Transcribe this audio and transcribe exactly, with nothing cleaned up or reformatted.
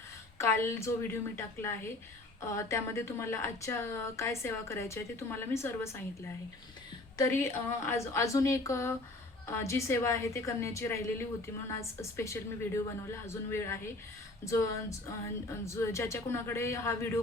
काल जो व्हिडिओ मी टाकला आहे त्यामध्ये तुम्हाला आजच्या काय सेवा करायची आहे ते तुम्हाला मी सर्व सांगितलं आहे. तरी आज अजून एक जी सेवा आहे ते करण्याची राहिलेली होती, म्हणून आज स्पेशल मी व्हिडिओ बनवला. अजून वेळ आहे, जो जो ज्याच्या कुणाकडे हा व्हिडिओ.